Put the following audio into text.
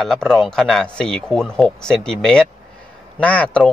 รับรองขนาด 4x6 เซนติเมตร หน้าตรง